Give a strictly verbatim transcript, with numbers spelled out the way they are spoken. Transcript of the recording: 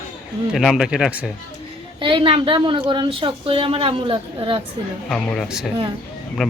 তো নামটা কে রাখছে? এই নামটা মনে করেন শখ করে আমার আম্মু রাখছিল। আম্মু রাখছে। হ্যাঁ। আপনার।